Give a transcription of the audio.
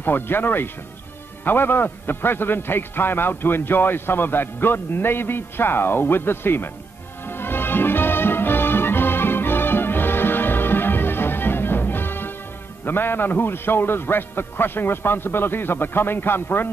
For generations. However, the president takes time out to enjoy some of that good Navy chow with the seamen. The man on whose shoulders rest the crushing responsibilities of the coming conference.